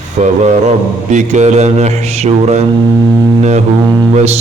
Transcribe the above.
ഫവറബ്ബിക ലനഹ്ശുറന്നഹും.